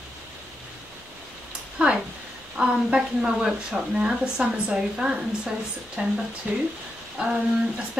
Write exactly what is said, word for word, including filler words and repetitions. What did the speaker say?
Hi, I'm back in my workshop now. The summer's over and so is September too. Um, I spent